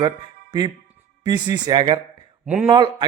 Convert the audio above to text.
PC Sekar, முன்னாள்